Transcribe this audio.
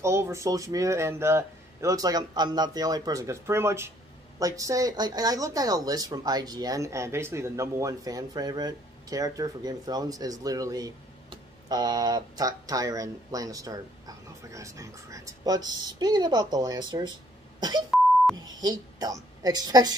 All over social media, and it looks like I'm not the only person, because pretty much, like, say, like, I looked at a list from IGN, and basically the number one fan favorite character for Game of Thrones is literally Tyrion Lannister. I don't know if I got his name correct. But speaking about the Lannisters, I hate them. Especially